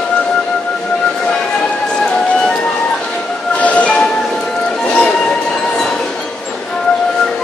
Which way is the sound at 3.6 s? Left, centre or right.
Centre.